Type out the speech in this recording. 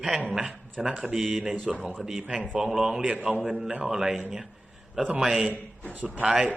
แพ่งนะชนะคดีในส่วนของคดีแพ่งฟ้องร้องเรียกเอาเงินแล้วอะไรอย่างเงี้ยแล้วทำไมสุดท้าย